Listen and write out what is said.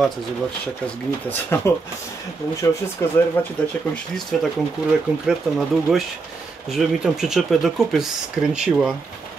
Zobaczcie, jaka zgnita cała. Musiał wszystko zerwać i dać jakąś listwę taką, kurde, konkretną na długość, żeby mi tą przyczepę do kupy skręciła.